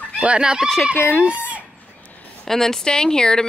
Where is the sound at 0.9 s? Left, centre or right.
Left.